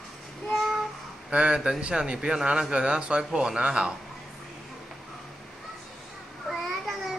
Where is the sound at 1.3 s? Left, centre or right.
Right.